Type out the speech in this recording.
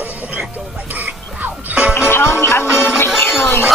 I'm telling you, I'm literally.